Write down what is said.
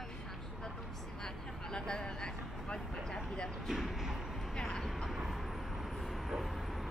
有想吃的东西吗？太好了，来来来，我帮你把家皮带回去。这样。